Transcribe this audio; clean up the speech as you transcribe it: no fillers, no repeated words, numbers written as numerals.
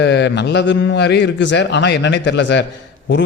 நல்லதுன்னு மாதிரி இருக்குது சார். ஆனால் என்னன்னே தெரில சார். ஒரு